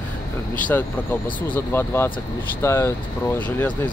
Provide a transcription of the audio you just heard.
Мечтают про колбасу за 2,20, мечтают про железный.